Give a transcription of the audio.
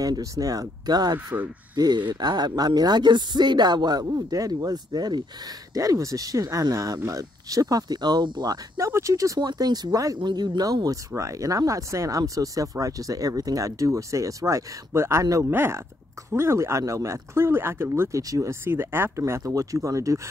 Standards now. God forbid. I mean, I can see that. Why? Ooh, Daddy was a shit. I know, my chip off the old block. No, but you just want things right when you know what's right. And I'm not saying I'm so self-righteous that everything I do or say is right, but I know math. Clearly, I know math. Clearly, I could look at you and see the aftermath of what you're going to do.